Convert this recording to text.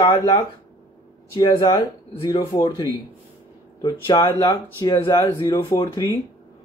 4,06,043, तो 4,06,043।